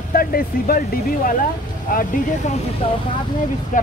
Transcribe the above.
70 decibel dB वाला DJ sound system और साथ में।